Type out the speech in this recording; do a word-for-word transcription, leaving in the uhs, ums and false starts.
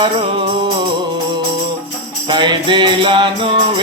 ఖైదీలను.